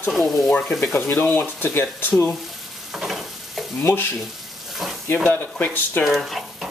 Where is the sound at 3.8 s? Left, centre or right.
Left.